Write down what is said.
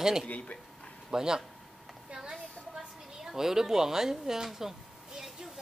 Nih. 3 IP. Banyak. Jangan, itu bekas William. Oh ya udah buang aja ya langsung. Iya juga.